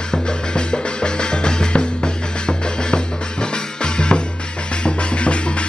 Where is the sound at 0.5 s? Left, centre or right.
Left.